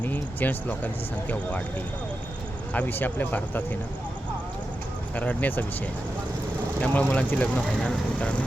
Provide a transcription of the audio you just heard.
आणि जेंट्स लोकांची संख्या वाढली. हा विषय आपल्या भारतात आहे ना रडण्याचा विषय आहे. त्यामुळे मुलांची लग्न होईना मित्रांनो.